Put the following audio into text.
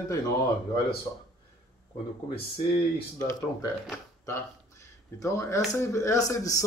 Olha só, quando eu comecei a estudar trompete, tá? Então essa edição.